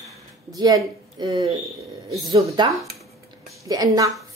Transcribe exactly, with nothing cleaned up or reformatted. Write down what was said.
ديال الزبدة، لأن.